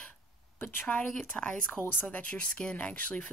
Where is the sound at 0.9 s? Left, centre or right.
Centre.